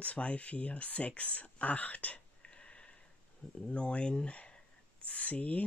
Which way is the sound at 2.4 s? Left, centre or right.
Left.